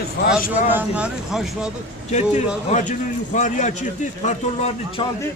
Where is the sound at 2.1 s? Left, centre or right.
Left.